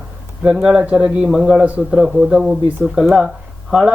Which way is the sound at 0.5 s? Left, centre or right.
Centre.